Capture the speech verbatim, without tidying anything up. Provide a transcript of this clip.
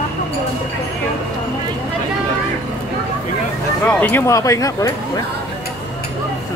Inge mau apa Inge? Boleh? Boleh.